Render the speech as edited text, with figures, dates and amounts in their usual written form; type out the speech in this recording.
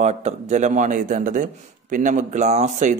Water, ജലമാണ് എഴുതേണ്ടത്. പിന്നെ നമ്മൾ ഗ്ലാസ്.